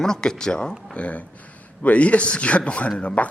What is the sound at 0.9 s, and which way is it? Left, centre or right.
Speech, left.